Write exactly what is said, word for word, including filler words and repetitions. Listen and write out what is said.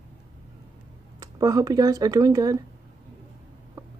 But I hope you guys are doing good.